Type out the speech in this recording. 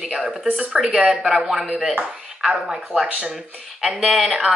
Together. But this is pretty good, but I want to move it out of my collection. And then